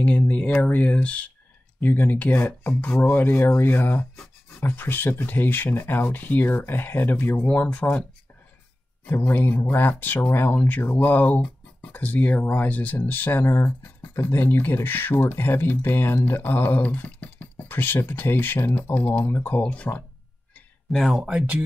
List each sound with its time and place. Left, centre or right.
0.0 s speech: left
7.4 s speech: left
9.1 s speech: left
20.9 s speech: centre